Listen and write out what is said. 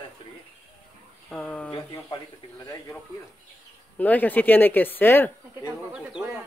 Destruir. Ah. Yo tengo un palito de yo lo cuido. No, es que así tiene que ser. Es un futuro.